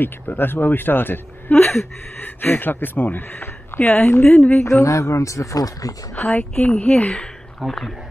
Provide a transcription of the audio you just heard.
Peak, but that's where we started. 3 o'clock this morning. Yeah, and then we go. And now we're on to the fourth peak. Hiking here. Hiking.